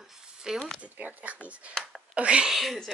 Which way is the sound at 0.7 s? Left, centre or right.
Right.